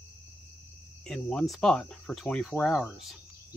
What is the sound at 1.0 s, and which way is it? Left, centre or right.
Speech, centre.